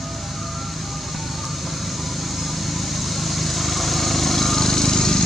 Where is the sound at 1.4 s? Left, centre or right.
Centre.